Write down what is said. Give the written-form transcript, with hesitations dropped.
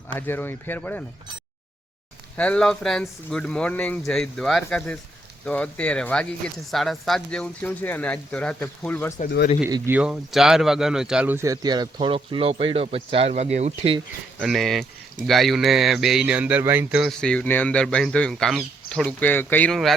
હાજર હોય ફેર પડે ને. Hello friends, good morning, જય દ્વારકાધીશ. તો અત્યારે વાગી ગયા છે 7:30 જેવું થયું છે અને આજ તો રાતે ફૂલ વરસાદ વરી ગયો. 4 વાગ્યાનો ચાલુ છે, અત્યારે થોડોક સ્લો પડ્યો, પછી 4 વાગે ઉઠી અને ગાયુંને બેયને અંદર બાંધ્યો, શિવને અંદર બાંધ્યો, કામ થોડુંક કર્યું.